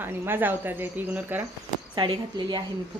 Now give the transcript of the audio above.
आणि माझा अवतार जे आहे ते इग्नोर करा. साडी घातलेली आहे मी.